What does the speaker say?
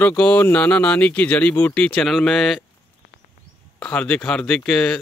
को नाना नानी की जड़ी बूटी चैनल में हार्दिक हार्दिक।